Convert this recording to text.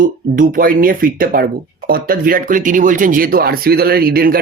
2 point নিয়ে ফিরতে পারবো। অর্থাৎ বিরাট কোহলি তিনি বলছেন, যেহেতু আরসিবি দলের ইডেন